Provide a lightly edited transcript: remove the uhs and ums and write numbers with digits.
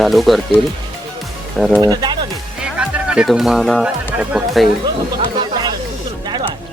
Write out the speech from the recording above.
चालू करतील. तर ते तुम्हाला बघता येईल.